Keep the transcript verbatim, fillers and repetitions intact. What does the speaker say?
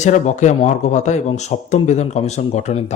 এছাড়া বকেয়া মহার্ঘ ভাতা এবং সপ্তম বেতন কমিশন গঠনের।